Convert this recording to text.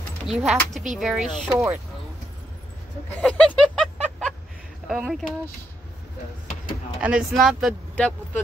You have to be very short. Oh my gosh. And it's not the